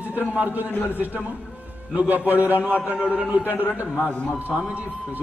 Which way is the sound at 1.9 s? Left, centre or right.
Right.